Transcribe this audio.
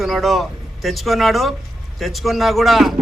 తెచ్చుకున్నాడు. తెచ్చుకున్నా కూడా.